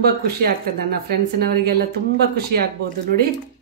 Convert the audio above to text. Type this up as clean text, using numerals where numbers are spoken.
ಖುಷಿ ಆಗ್ತದೆ. ನನ್ನ ಫ್ರೆಂಡ್ಸಿನವರಿಗೆಲ್ಲ ತುಂಬ ಖುಷಿ ಆಗ್ಬೋದು ನೋಡಿ.